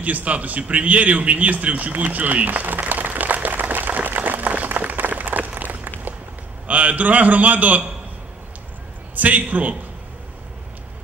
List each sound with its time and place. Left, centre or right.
0.0 s a sound: right
6.7 s a man's voice: right
9.1 s a man's voice: right